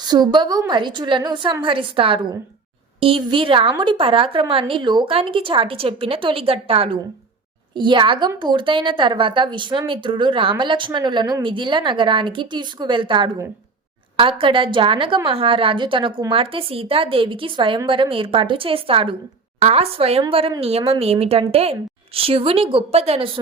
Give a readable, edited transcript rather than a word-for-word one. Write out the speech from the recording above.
సుబహు మరీచులను సంహరిస్తారు. ఇవి రాముడి పరాక్రమాన్ని లోకానికి చాటి చెప్పిన తొలి ఘట్టాలు. యాగం పూర్తయిన తర్వాత విశ్వామిత్రుడు రామలక్ష్మణులను మిథిల నగరానికి తీసుకువెళ్తాడు. అక్కడ జనక మహారాజు తన కుమార్తె సీతాదేవికి స్వయంవరం ఏర్పాటు చేస్తాడు. ఆ స్వయంవరం నియమం ఏమిటంటే, శివుని గొప్ప ధనుస్సు.